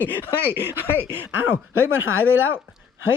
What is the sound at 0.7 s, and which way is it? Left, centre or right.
Speech, right.